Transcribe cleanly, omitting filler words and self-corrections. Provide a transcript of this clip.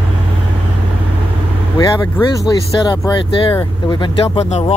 We have a grizzly set up right there that we've been dumping the raw